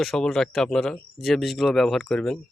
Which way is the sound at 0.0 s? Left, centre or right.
Centre.